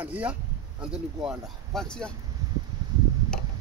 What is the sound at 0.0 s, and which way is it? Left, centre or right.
Speech, centre.